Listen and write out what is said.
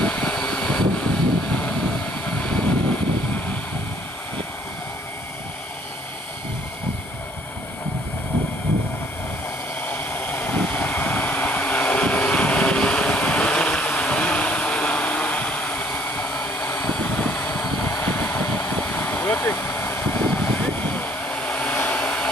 Working.